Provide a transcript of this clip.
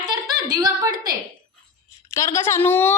करतो दिवा पडते. कर ग सानू.